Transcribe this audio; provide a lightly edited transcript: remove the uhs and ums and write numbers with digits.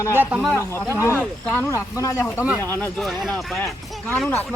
લે, તમે કાનૂન હાથમાં ના લેહો તમે. આના જો એના પાયા. કાનૂન હાથમાં.